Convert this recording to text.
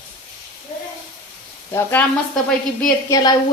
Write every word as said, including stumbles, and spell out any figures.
का मस्तपैकी बेत केला.